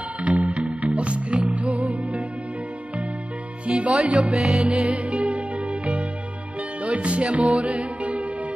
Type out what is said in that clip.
Ho scritto ti voglio bene, dolce amore.